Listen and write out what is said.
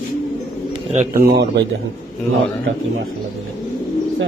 এটা একটা নর ভাই, দেখেন নরটা কি মাশাআল্লাহ দিলে।